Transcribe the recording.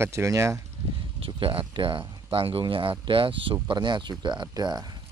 Kecilnya juga ada, tanggungnya ada, supernya juga ada.